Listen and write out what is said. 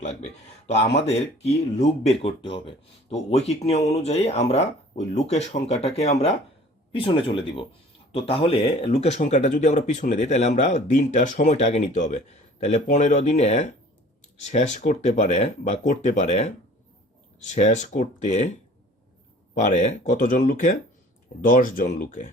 লাগবে। তো আমাদের কি লোক বের করতে হবে। তো ঐকিক নিয়ম অনুযায়ী আমরা ওই লোকের সংখ্যাটাকে আমরা পিছনে চলে দিব। তো তাহলে লোকের সংখ্যাটা যদি আমরা পিছনে দিই, তাহলে আমরা দিনটা সময়টা আগে নিতে হবে। তাহলে 15 দিনে শেষ করতে পারে বা করতে পারে, শেষ করতে পারে কতজন লোকে? 10 জন লোকে।